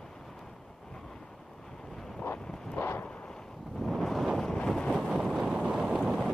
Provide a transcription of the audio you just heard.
(no speech)